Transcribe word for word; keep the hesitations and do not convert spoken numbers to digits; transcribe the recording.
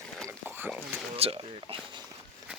Cha.